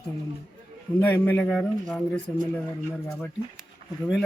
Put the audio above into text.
ఉంది. ఉన్న ఎమ్మెల్యే గారు కాంగ్రెస్ ఎమ్మెల్యే గారు ఉన్నారు కాబట్టి ఒకవేళ.